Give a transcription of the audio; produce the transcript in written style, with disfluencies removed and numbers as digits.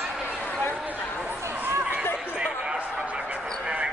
Looks like they're preparing.